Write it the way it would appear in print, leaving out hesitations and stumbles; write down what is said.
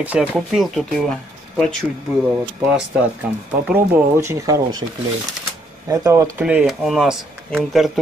Я купил, тут его по чуть было, вот по остаткам. Попробовал, очень хороший клей. Это вот клей у нас Интертул.